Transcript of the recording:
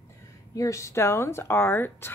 Your stones are